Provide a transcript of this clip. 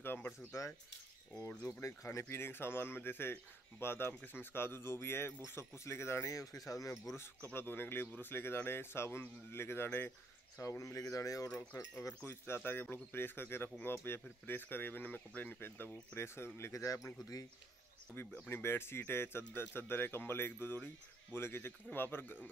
काम पड़ सकता है। और जो अपने खाने पीने के सामान में जैसे बादाम, किशमिश, काजू जो भी है वो सब कुछ लेके जाने है। उसके साथ में ब्रुश, कपड़ा धोने के लिए ब्रुश लेके जाने हैं, साबुन लेके जाने, साबुन भी लेके जाने हैं। और अगर कोई चाहता है कि कपड़ों को प्रेस करके रखूँगा या फिर प्रेस करे बिना मैं कपड़े नहीं पहनता, वो प्रेस लेके जाए अपनी खुद की। अभी अपनी बेड शीट है, चद्दर है, कंबल है, एक दो जोड़ी वो लेके जाए, क्योंकि वहाँ पर।